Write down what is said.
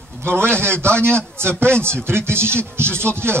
Норвегія і Данія – це пенсії 3600 євро.